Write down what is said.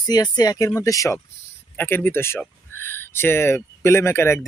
আছে একের মধ্যে সব, একের ভিতর সব। সে প্লে মেকার।